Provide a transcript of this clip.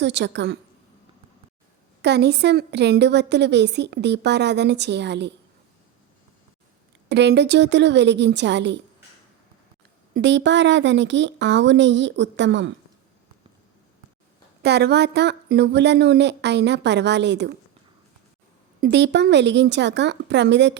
సూచకం. కనీసం 2 వత్తులు వేసి దీపారాధన చేయాలి. 2 జ్యోతులు వెలిగించాలి. దీపారాధనకి ఆవు నెయ్యి ఉత్తమం. తర్వాత నువ్వుల నూనె అయినా పర్వాలేదు. దీపం వెలిగించాక ప్రమిదకి.